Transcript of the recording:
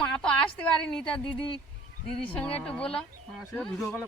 মা তো আসতে পারিনি, তা দিদির সঙ্গে একটু বলো। হ্যাঁ, সে ভিডিও কলে।